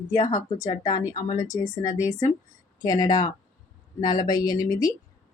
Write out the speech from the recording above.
విద్యా హక్కు చట్టాన్ని అమలు చేసిన దేశం కెనడా. 48.